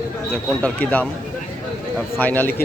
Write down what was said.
যে কোনটার কি দাম, ফাইনালি কি।